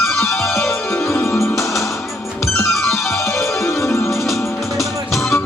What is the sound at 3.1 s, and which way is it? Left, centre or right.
Music, left.